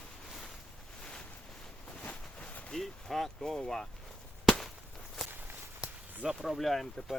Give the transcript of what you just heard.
І готово. Заправляємо тепер.